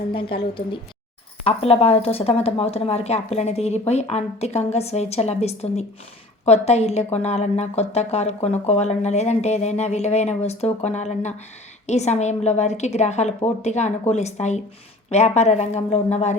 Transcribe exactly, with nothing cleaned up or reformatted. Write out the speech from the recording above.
ఆనందం కలుగుతుంది. అప్పుల బాధతో సతమతమవుతున్న వారికి అప్పులని తీరిపోయి ఆర్థికంగా స్వేచ్ఛ లభిస్తుంది. కొత్త ఇల్లు కొనాలన్నా, కొత్త కారు కొనుక్కోవాలన్నా, లేదంటే ఏదైనా విలువైన వస్తువు కొనాలన్నా ఈ సమయంలో వారికి గ్రహాలు పూర్తిగా అనుకూలిస్తాయి. వ్యాపార రంగంలో ఉన్నవారి.